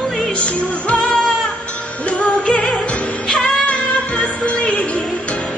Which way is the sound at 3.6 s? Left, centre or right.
Left.